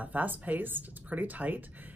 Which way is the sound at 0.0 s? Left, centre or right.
Right.